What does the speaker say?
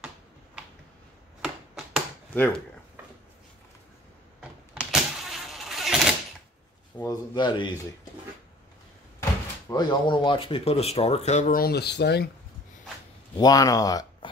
There we go. Wasn't that easy. Well, y'all want to watch me put a starter cover on this thing? Why not?